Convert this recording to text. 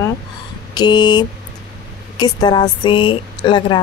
कि किस तरह से लग रहा।